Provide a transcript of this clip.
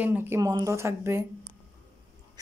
নাকি মন্দ থাকবে?